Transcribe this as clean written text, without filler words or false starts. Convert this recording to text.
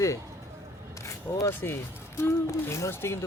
ও আসি, এই মরিচটি কিন্তু।